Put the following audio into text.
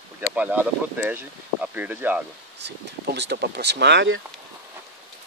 Porque a palhada protege a perda de água. Sim. Vamos então para a próxima área.